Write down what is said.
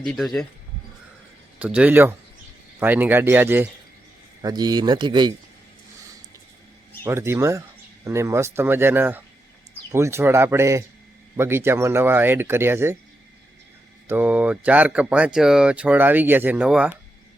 દીધો છે. તો જોઈ લો, ભાઈની ગાડી આજે હજી નથી ગઈ વર્ધીમાં અને મસ્ત મજાના ફૂલ છોડ આપણે બગીચામાં નવા એડ કર્યા છે. તો 4 કે 5 છોડ આવી ગયા છે નવા.